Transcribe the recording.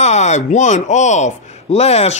One off. Last